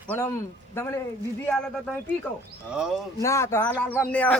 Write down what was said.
પણ આમ તમને બીજી હાલે તો તમે પી કહો. હવ. ના તો હાલ હાલવામાં નહીં આવે.